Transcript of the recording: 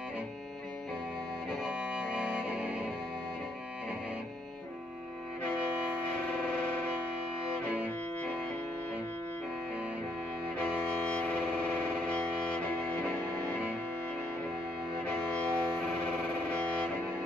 (no speech)